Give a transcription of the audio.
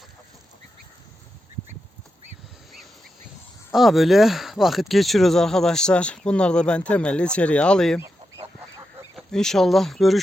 Böyle vakit geçiriyoruz arkadaşlar. Bunları da ben temelli içeriye alayım. İnşallah görüş.